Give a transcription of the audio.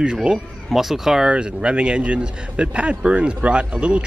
Usual muscle cars and revving engines, but Pat Burns brought a little